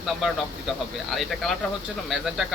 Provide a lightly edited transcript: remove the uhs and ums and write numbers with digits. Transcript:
Number knock দিতে হবে। আর এটা কালারটা হচ্ছে ম্যাজেন্টা।